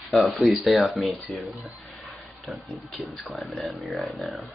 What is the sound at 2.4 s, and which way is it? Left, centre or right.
Speech, centre.